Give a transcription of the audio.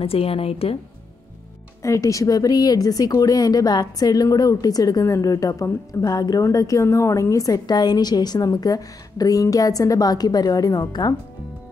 ചെയ്യാനായിട്ട്. Tissue paper ഈ എഡ്ജസിൽ കൂടി അതിന്റെ ബാക്ക് സൈഡിലും കൂടെ ഒട്ടിച്ചെടുക്കുന്നുണ്ട് കേട്ടോ. അപ്പം ബാക്ക്ഗ്രൗണ്ടൊക്കെ ഒന്ന് ഉണങ്ങി സെറ്റായതിന് ശേഷം നമുക്ക് ഡ്രീം ക്യാച്ചറിന്റെ ബാക്കി പരിപാടി നോക്കാം.